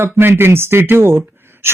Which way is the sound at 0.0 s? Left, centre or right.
Right.